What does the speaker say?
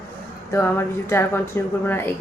তো আমার ভিডিওটা আর কন্টিনিউ করবো না।